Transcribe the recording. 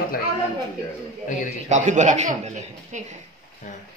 काफी बड़ा कैंडल है। ठीक है। हाँ।